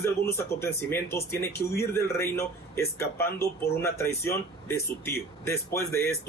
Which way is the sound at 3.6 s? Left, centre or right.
Left.